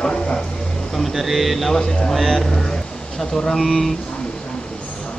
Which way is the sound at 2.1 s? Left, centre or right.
Centre.